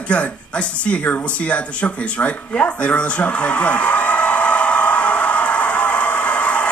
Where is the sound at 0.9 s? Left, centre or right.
Left.